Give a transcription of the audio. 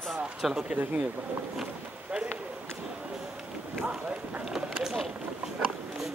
चलो देखेंगे एक बार।